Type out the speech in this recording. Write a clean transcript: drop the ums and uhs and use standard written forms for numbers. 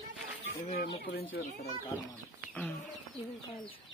இது 30 இன்ச்சு வரும் சார். அது கால் மாடு.